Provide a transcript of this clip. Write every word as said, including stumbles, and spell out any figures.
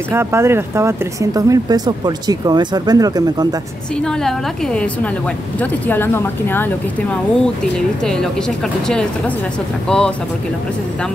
Cada padre gastaba trescientos mil pesos por chico. Me sorprende lo que me contás. Sí, no, la verdad que es una... Bueno, yo te estoy hablando más que nada de lo que es tema útil, ¿viste? Lo que ya es cartuchera y otra cosa ya es otra cosa, porque los precios están